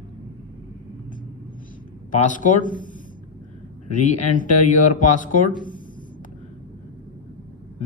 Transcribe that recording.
Passcode, re-enter your passcode.